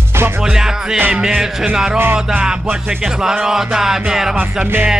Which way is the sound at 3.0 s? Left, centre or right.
Centre.